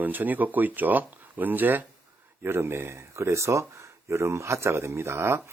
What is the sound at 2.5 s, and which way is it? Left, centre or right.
Speech, right.